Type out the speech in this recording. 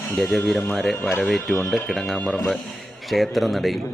ഗജവീരന്മാരെ വരവേറ്റുകൊണ്ട് Kidangamparambu ക്ഷേത്രനടയിൽ